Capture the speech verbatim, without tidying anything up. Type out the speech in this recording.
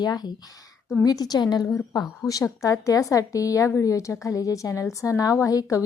आहे, तुम्ही ती चॅनलवर पाहू शकता. त्यासाठी या व्हिडिओच्या खाली जे चॅनलचं नाव आहे कवी.